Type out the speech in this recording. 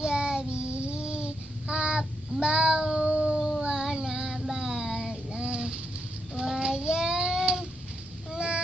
Bihi habban wa nabata wa.